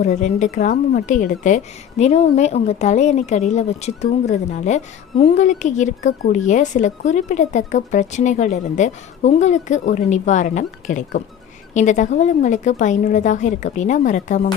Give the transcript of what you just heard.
ஒரு 2 கிராம்பு மட்டும் எடுத்து தினமுமே உங்கள் தலையணைக்கு அடியில் வச்சு தூங்குறதுனால உங்களுக்கு இருக்கக்கூடிய சில குறிப்பிடத்தக்க பிரச்சனைகள் இருந்து உங்களுக்கு ஒரு நிவாரணம் கிடைக்கும். இந்த தகவல் உங்களுக்கு பயனுள்ளதாக இருக்குது அப்படின்னா மறக்காம.